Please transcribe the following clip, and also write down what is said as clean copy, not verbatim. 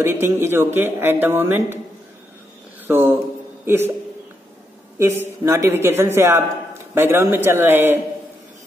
Everything is okay at the moment. So इस notification से आप बैकग्राउंड में चल रहे।